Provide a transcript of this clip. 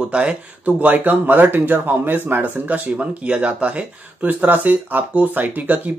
होता है, तो guaiacum mother tincture form में इस मेडिसिन का सेवन किया जाता है। तो इस तरह से आपको साइटिका की